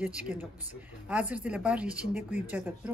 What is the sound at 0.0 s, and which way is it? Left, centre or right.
Speech, centre.